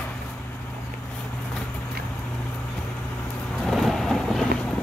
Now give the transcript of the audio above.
(no speech)